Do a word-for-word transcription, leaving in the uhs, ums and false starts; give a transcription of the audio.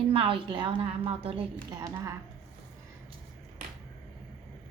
เมาอีกแล้วนะคะ เมาตัวเลขอีกแล้วนะคะ